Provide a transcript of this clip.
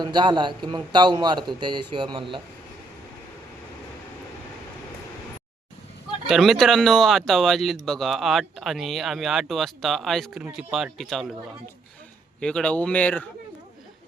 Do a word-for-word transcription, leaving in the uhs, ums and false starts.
झाला की मग ताव मारतो त्याच्याशिवाय म्हणला. तर मित्रांनो, आता वाजलीत बघा आठ आणि आम्ही आठ वाजता आईस्क्रीमची पार्टी चालू आहे बघा आमची. इकडं उमेर.